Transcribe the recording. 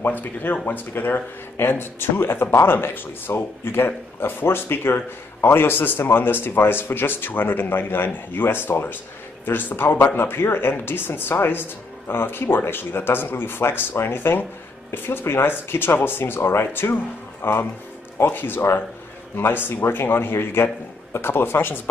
One speaker here, one speaker there, and two at the bottom actually. So you get a four-speaker audio system on this device for just $299 US. There's the power button up here and a decent sized keyboard actually that doesn't really flex or anything. It feels pretty nice. Key travel seems alright too. All keys are nicely working on here. You get a couple of functions.